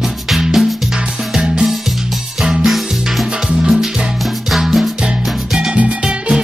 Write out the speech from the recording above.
(no speech)